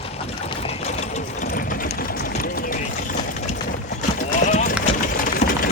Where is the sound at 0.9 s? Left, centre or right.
Left.